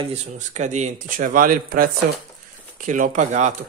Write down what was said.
Sono scadenti, cioè vale il prezzo che l'ho pagato.